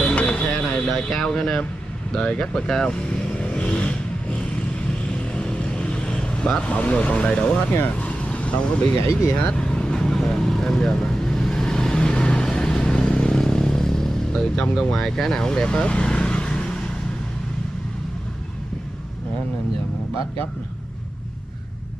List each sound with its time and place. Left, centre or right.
0.0 s a sound: left
0.8 s a sound: centre
1.2 s speech: centre
3.3 s vehicle: left
5.3 s vehicle: left
6.7 s speech: left
8.0 s vehicle: left
15.0 s speech: centre